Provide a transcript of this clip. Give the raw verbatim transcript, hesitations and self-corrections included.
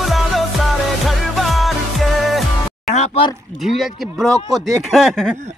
यहाँ पर धीरज के ब्लॉग को देखकर।